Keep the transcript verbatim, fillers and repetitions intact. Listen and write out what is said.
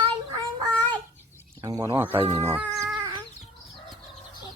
ยังบ่เนาะไก่นี่เนาะ